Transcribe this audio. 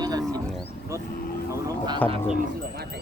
เนี่ย 6,000 ครับ